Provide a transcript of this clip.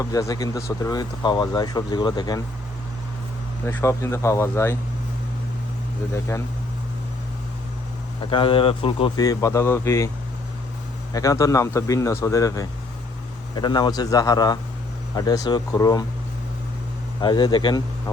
সবজি আছে কিন্তু সৌদি আরবে কিন্তু পাওয়া যায়। সবজিগুলো দেখেন, সব কিন্তু পাওয়া যায়। যে দেখেন এখানে ফুলকপি, বাঁধাকপি, এখানে তোর নাম তো ভিন্ন সৌদি আরবে। এটার নাম হচ্ছে জাহারা, আর এটা হচ্ছে খুরম। আর যে দেখেন।